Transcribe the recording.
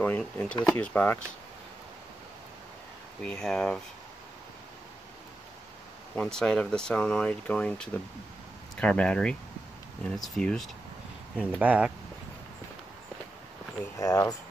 Going into the fuse box, we have one side of the solenoid going to the car battery, and it's fused. And in the back, we have